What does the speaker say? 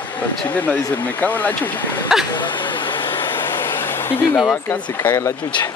Los chilenos dicen, me cago en la chucha. Y la vaca se caga en la chucha.